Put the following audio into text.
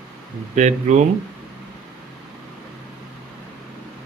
Bedroom.